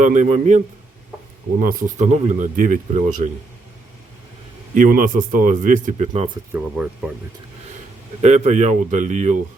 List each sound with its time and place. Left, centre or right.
0.0 s speech: right
1.6 s speech: right
4.7 s speech: right
6.8 s speech: centre
8.2 s speech: right